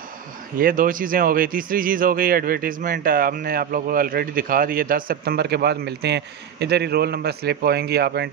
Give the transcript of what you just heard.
ये दो चीज़ें हो गई। तीसरी चीज़ हो गई एडवर्टीज़मेंट, हमने आप लोगों को ऑलरेडी दिखा दी है। 10 सितंबर के बाद मिलते हैं, इधर ही roll number slip होएंगी, आप।